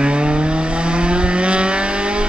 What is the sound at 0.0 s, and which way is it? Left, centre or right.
Vehicle, right.